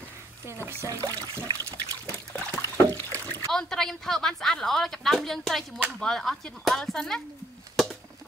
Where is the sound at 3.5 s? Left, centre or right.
Centre.